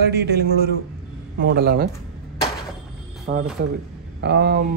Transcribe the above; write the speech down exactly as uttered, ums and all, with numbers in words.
ഡീറ്റെയിലിങ്ങുള്ളൊരു മോഡലാണ്. അടുത്തത്.